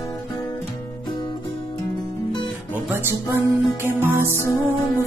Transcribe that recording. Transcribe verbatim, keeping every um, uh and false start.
वो बचपन के मासूम।